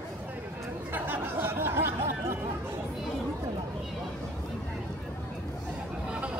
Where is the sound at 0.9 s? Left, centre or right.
Right.